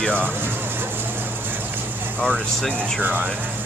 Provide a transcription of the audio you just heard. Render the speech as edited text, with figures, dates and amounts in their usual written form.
Artist's signature on it.